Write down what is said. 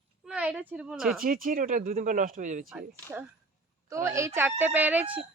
না, এটা ছিড়বো না। ছিঁড় ছিঁড় ছিঁড়, ওটা দুদিন পর নষ্ট হয়ে যাবে, ছিঁড়। আচ্ছা, তো এই চারটে পেয়ারাই।